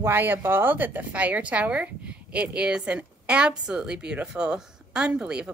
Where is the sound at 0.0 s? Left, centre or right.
Right.